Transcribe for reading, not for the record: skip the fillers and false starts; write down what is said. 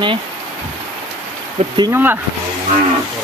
Nih. Wedi nyong lah.